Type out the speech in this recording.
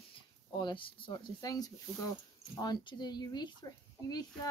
All this sorts of things which will go on to the urethra.